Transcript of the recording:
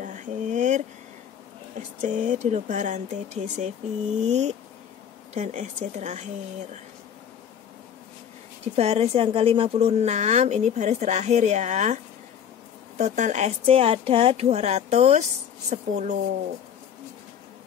Terakhir SC di lubang rantai DCV dan SC terakhir. Di baris yang ke-56 ini baris terakhir ya. Total SC ada 210.